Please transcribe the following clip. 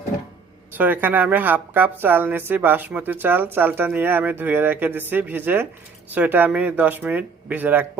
So এখানে আমি half cup চাল নিছি, বাসমতি চাল। চালটা নিয়ে আমি ধুয়ে রেখে দিছি ভিজে। সো এটা আমি 10 মিনিট ভিজে রাখবো।